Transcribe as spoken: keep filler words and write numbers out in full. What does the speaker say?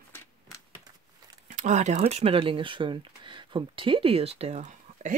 Ah, der Holzschmetterling ist schön. Vom Teddy ist der.